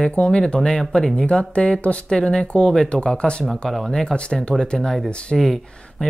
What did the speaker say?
こう見るとね、やっぱり苦手としてるね、神戸とか鹿島からはね、勝ち点取れてないですし、